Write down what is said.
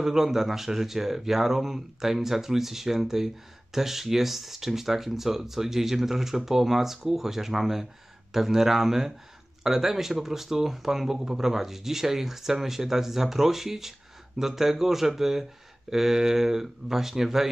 Wygląda nasze życie wiarą. Tajemnica Trójcy Świętej też jest czymś takim, co idziemy troszeczkę po omacku, chociaż mamy pewne ramy, ale dajmy się po prostu Panu Bogu poprowadzić. Dzisiaj chcemy się dać zaprosić do tego, żeby właśnie wejść.